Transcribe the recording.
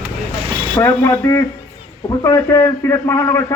সৈয়দ মুহাদ্দিস উপস্থিত হয়েছেন সিলেট মহানগর।